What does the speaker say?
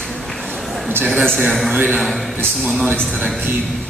Muchas gracias, Mabela. Es un honor estar aquí.